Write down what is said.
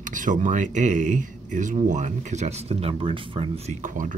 So my a is 1, because that's the number in front of the quadratic.